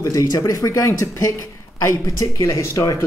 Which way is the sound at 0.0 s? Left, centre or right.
Left.